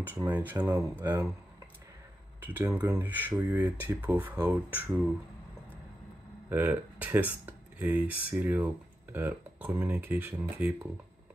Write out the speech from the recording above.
To my channel. Today I'm going to show you a tip of how to test a serial communication cable.